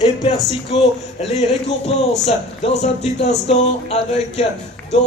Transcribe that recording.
Et Persico, les récompenses dans un petit instant avec.